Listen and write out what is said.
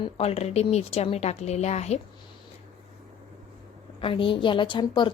Already मिरच्या मी टाकलेल्या आहे आणि याला छान.